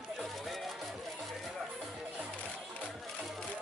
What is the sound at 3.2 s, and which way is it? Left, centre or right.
Music, centre.